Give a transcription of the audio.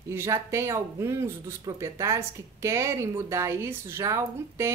E já tem alguns dos proprietários que querem mudar isso já há algum tempo.